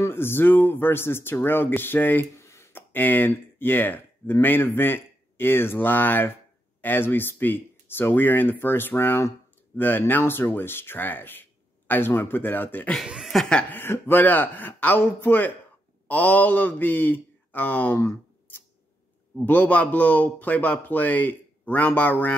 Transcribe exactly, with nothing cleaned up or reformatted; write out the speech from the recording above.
Tszyu versus Terrell Gausha. And yeah, the main event is live as we speak. So we are in the first round. The announcer was trash. I just want to put that out there. But uh, I will put all of the um, blow-by-blow, play-by-play, round-by-round.